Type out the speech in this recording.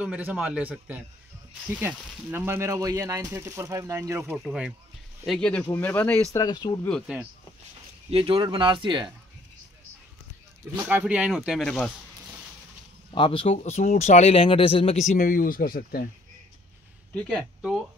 तो मेरे से माल ले सकते हैं, ठीक है। नंबर मेरा वही है 9355590425। एक ये देखो, मेरे पास ना इस तरह के सूट भी होते हैं, ये जॉर्जेट बनारसी है, इसमें काफ़ी डिजाइन होते हैं मेरे पास। आप इसको सूट, साड़ी, लहंगा, ड्रेसेस में किसी में भी यूज़ कर सकते हैं, ठीक है। तो।